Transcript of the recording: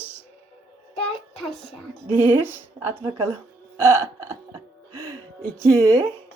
Dört taşa. Bir. At bakalım. İki.